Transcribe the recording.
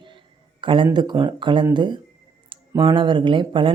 கலந்து மாணவர்களை பல.